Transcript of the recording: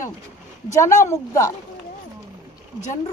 ಜನ ಮುಗ್ಧ ಜನರು.